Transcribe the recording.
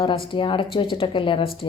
Rest ചെയ്യുക, അടച്ചു വെച്ചിട്ടൊക്കെ അല്ലേ റെസ്റ്റ് ചെയ്യുക.